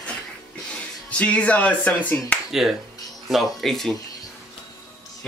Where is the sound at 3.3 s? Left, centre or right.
Centre.